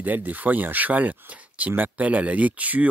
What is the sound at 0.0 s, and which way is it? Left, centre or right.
Speech, right.